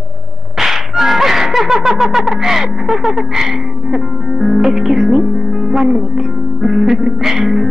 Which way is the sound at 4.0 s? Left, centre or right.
Centre.